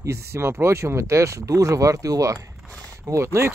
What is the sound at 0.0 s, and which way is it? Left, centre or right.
Speech, right.